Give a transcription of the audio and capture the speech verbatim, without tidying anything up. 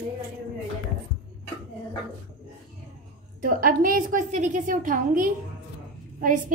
तो अब मैं इसको इस तरीके से उठाऊंगी और इस पे।